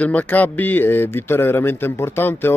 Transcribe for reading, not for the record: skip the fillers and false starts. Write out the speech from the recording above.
Del Maccabi, vittoria veramente importante.